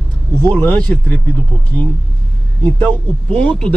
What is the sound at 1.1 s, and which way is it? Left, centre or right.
Speech, left.